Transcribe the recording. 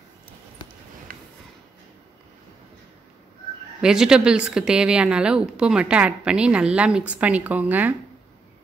வெஜிடபிள்ஸ்க்கு தேவையான அளவு உப்பு மட்டும் ஆட் பண்ணி நல்லா மிக்ஸ் பண்ணிக்கோங்க.